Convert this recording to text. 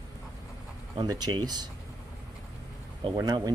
On the chase. But we're not winning.